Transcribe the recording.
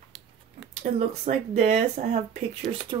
It looks like this. I have pictures to